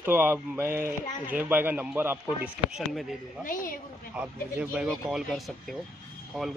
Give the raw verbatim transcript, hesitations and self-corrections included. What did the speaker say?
तो आप मैं उजैफ भाई का नंबर आपको डिस्क्रिप्शन में दे दूंगा, आप उजैफ भाई को कॉल कर सकते हो। कॉल।